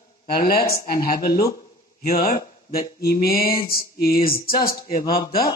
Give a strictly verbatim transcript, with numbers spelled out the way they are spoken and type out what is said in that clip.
parallax and have a look. Here the image is just above the